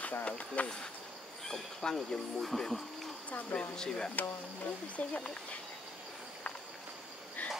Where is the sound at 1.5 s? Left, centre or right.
Centre.